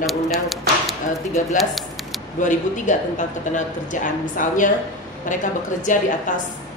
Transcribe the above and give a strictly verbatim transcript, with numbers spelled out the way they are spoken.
Undang-Undang tiga belas dua ribu tiga tentang Ketenagakerjaan. Misalnya mereka bekerja di atas